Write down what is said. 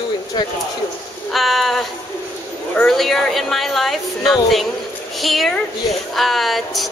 Do in track and field? Earlier in my life, nothing. Here, Yes.